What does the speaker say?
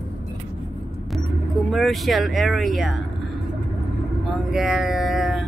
Commercial area. Mga.